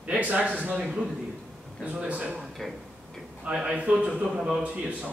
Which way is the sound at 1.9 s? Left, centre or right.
Centre.